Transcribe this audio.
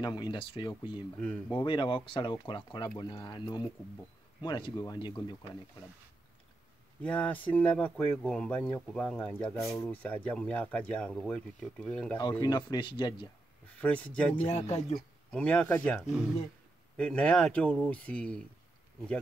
Mu industry y'okuyimba, bw'obeera wakusalawo okukola collabo n'omu ku bo, muwala ki gwe wandyegombye okukola ne collabo? Ya, sinnaba kwegomba nnyo kubanga njagala oluusi ajja mu myaka gyange bwe tutyo tube nga. Awo tulina Fresh Jajja. Mu Fresh Jajja. Myaka gyo. Mu myaka gyange. Iye. Naye ate oluusi.